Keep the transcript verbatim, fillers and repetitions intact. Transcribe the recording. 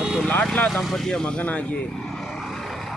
ಮತ್ತು ಲಾಡ್ಲಾ ದಂಪತಿಯ ಮಗನಾಗಿ.